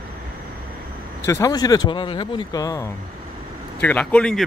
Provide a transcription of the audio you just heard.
제 사무실에 전화를 해보니까 제가 락 걸린 게.